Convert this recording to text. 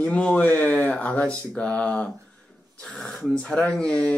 이모의 아가씨가 참 사랑에.